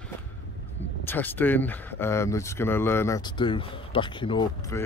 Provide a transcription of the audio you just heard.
Testing, they're just going to learn how to do backing up.